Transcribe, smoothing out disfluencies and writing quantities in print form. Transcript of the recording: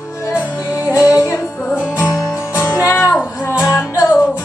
Left me hanging from. Now I know.